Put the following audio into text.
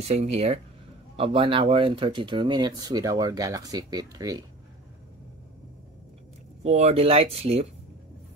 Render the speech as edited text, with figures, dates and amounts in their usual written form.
Same here, of 1 hour and 33 minutes with our Galaxy Fit 3. For the light sleep,